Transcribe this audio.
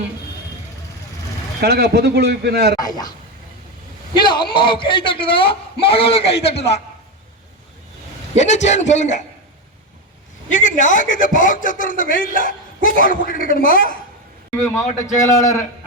கழக பொதுக்குழு உறுப்பினர். இல்ல அம்மாவும் கை தட்டுதா, மகளும் கை தட்டுதா? என்ன செய்யணும் சொல்லுங்க. இங்க நாங்க இந்த பாவச்சத்திரம் இந்த வெயில்ல கூப்பாடு போட்டுக்கிட்டு இருக்கணுமா? மாவட்ட செயலாளர்.